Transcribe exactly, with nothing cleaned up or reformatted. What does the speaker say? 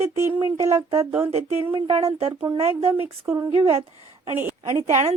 ते तीन मिनिटे लागतात. दोन ते तीन मिनिटानंतर पुन्हा एकदा मिक्स करून घेऊयात आणि आणि त्यानंतर.